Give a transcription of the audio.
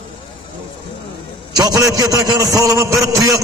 Chopilayotgan takani solimi bir tuya.